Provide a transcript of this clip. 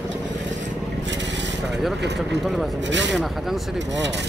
자, 이렇게 조금 둘러봤습니다. 여기는 화장실이고.